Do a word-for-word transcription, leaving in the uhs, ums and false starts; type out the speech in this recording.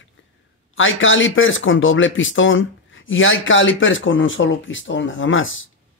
Hay calipers con doble pistón y hay calipers con un solo pistón nada más.